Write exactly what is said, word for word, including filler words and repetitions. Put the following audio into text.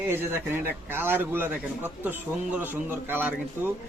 এই যে দেখেন, এটা কালার গুলা দেখেন, কত সুন্দর সুন্দর কালার কিন্তু।